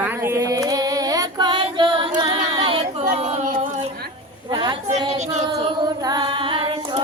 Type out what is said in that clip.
কয়জনায় কই রাতে গৌরার।